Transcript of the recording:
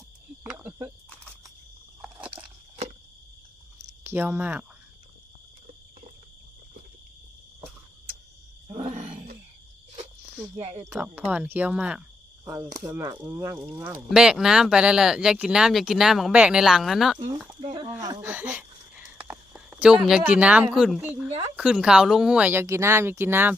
เคี้ยวหมาก พักผ่อนเคี้ยวหมาก เคี้ยวหมาก งั่งงั่ง แบกน้ำไปแล้วล่ะ อยากกินน้ำ อยากกินน้ำ มันก็แบกในหลังนั่นเนาะ แบกในหลังก็ จ่มอยากกินน้ำ ขึ้นเขาลงห้วย อยากกินน้ำ อยากกินน้ำ